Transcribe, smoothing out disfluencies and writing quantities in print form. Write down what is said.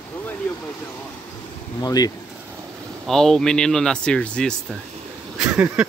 Vamos ali, ô paizão, ó. Vamos ali. Ó o menino narcisista.